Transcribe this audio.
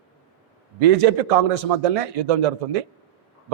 BJP Congress మధ్యనే యుద్ధం జరుగుతుంది.